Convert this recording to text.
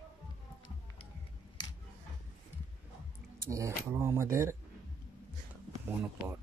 এ হলো আমাদের মনোপড।